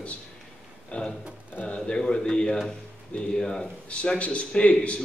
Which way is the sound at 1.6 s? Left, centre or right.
Left.